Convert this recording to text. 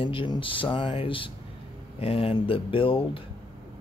Engine size and the build.